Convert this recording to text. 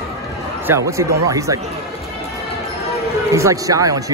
So what's he doing wrong? He's like shy on shooting.